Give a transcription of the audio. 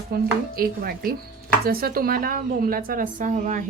टाकून घेईन एक वाटी. जसं तुम्हाला बोंबलाचा रस्सा हवा आहे.